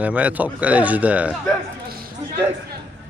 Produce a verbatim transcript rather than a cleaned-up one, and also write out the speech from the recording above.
Deneme top kalecide.